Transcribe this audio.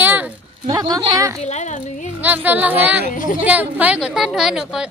Los koob thiab. Nqa rau los thiab. Pab kuv tag nrho nws.